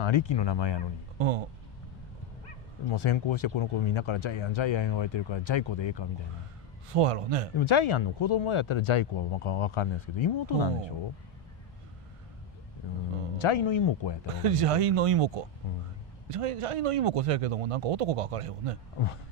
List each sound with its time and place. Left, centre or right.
0.0 s speech: left
2.9 s speech: left
6.9 s speech: right
7.5 s speech: left
13.4 s speech: left
14.3 s speech: right